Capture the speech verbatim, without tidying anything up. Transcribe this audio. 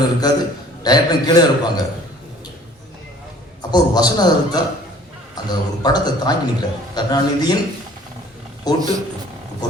இருக்காது, டைரக்டரும் கீழே இருப்பாங்க. அப்போ ஒரு வசனம் இருந்தா அந்த ஒரு படத்தை தாங்கி நிற்கிறார். கருணாநிதியின் போட்டு.